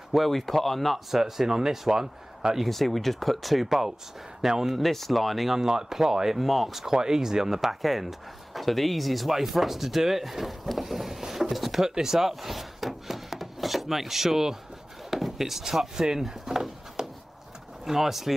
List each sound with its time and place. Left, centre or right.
0.1 s speech: centre
1.2 s a man's voice: centre
2.7 s a man's voice: centre
4.7 s speech: centre
5.6 s a man's voice: centre
6.4 s speech: centre
6.7 s a man's voice: centre
11.5 s drawer open or close: centre
11.8 s speech: centre
15.0 s a sound: centre
15.3 s a man's voice: centre